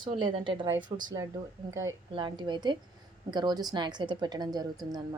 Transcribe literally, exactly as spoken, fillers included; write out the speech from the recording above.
లేదంటే dry fruits laddu, ఇంకా అలాంటివి అయితే ఇంకా రోజు స్నాక్స్ అయితే పెట్టడం జరుగుతుంది అనమాట.